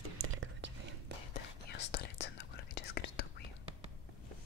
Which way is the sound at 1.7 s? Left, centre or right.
Left.